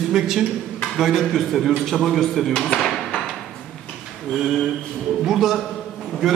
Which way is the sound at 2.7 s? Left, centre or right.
Centre.